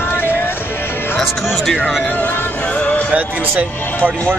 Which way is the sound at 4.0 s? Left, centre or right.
Left.